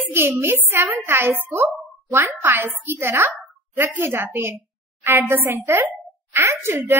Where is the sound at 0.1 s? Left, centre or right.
Right.